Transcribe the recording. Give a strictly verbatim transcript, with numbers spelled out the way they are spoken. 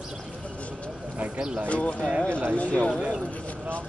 मैं क्या लाइव पे है कि लाइव से आउट है?